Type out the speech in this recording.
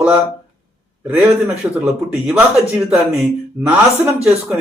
రేవతి నక్షత్రంలో పుట్టి వివాహ జీవితాన్ని నాశనం చేసుకుని.